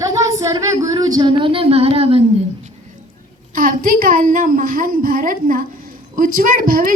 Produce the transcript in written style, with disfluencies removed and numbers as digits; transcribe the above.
તથા સર્વે ગુરુજનોને મારા વંદન. આવતીકાલના મહાન ભારતના ઉજ્જવળ ભવિષ્ય.